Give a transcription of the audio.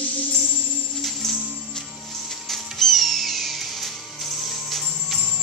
(no speech)